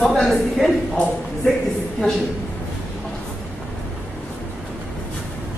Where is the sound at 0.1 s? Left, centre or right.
Centre.